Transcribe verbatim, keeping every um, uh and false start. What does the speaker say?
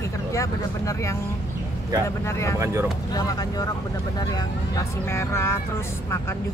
Kerja bener-bener yang bener-bener Nggak, nggak yang makan jorok. Nggak makan jorok, bener-bener yang nasi merah, terus makan juga.